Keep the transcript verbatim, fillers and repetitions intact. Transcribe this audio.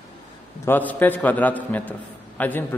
двадцать пять квадратных метров. один плюс.